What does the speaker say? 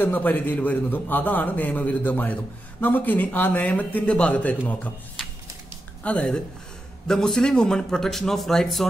എന്ന പരിധിയിൽ വരുന്നതും അതാണ് നിയമവിരുദ്ധമായതും. നമുക്കിനി ആ നിയമത്തിന്റെ ഭാഗത്തേക്ക് നോക്കാം. അതായത് the Muslim Women Protection of Rights on